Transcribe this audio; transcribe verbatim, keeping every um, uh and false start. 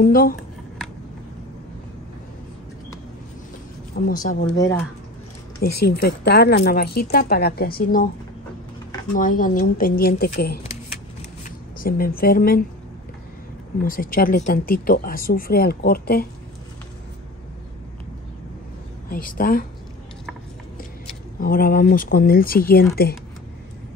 Vamos a volver a desinfectar la navajita para que así no, no haya ni un pendiente que se me enfermen. Vamos a echarle tantito azufre al corte. Ahí está. Ahora vamos con el siguiente.